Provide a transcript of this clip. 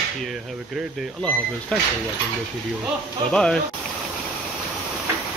Have a great day. Allah Hafiz. Thanks for watching this video. Bye bye.